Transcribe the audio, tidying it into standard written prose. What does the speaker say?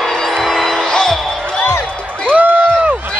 Woo!